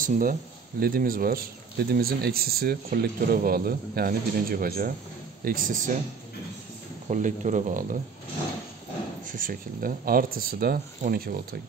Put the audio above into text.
Sonrasında ledimiz var. Ledimizin eksisi kolektöre bağlı. Yani birinci bacağı. Eksisi kolektöre bağlı. Şu şekilde. Artısı da 12 volta.